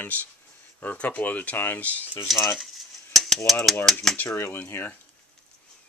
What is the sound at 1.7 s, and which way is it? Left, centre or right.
Speech, left.